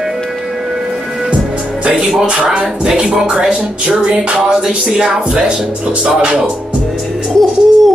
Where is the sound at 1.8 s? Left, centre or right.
Right.